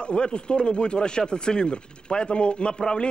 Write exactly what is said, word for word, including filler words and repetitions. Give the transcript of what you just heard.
В эту сторону будет вращаться цилиндр. Поэтому направление